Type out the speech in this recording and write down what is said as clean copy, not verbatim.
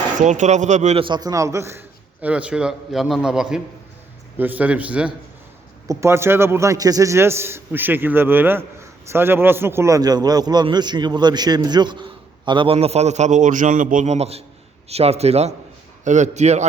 Sol tarafı da böyle satın aldık. Evet, şöyle yandan da bakayım. Göstereyim size. Bu parçayı da buradan keseceğiz. Bu şekilde böyle. Sadece burasını kullanacağız. Burayı kullanmıyoruz çünkü burada bir şeyimiz yok. Arabanın da fazla tabi orijinalini bozmamak şartıyla. Evet, diğer.